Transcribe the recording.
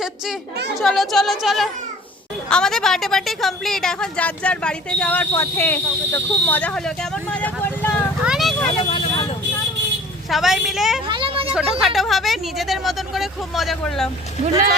হচ্ছে। চলো চলো চলো, আমাদের birthday party complete, এখন যার যার বাড়িতে যাওয়ার পথে। তো খুব মজা হলো, কেমন মজা করলাম? অনেক ভালো, ভালো ভালো। সবাই মিলে ছোটখাটো ভাবে নিজেদের মতন করে খুব মজা করলাম।